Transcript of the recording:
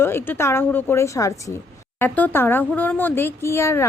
একটু তাড়াহুড়ো করে সারছি। এত তাড়াহুড়োর মধ্যে কি আর।